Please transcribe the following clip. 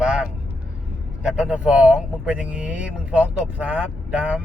บ้าง แต่ต้องจะฟ้อง มึงเป็นอย่างนี้ มึงฟ้องตบทรัพย์ดำ